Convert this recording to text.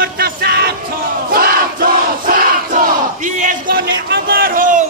साथ छ, साथ छ, साथ छ। बीएस गोले अमर हो।